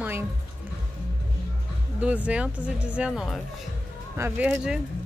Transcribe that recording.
Mãe. 219. A verde.